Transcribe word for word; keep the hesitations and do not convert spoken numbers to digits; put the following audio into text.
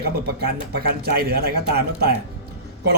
ก็ประกันประกันใจหรืออะไรก็ตามแล้วแต่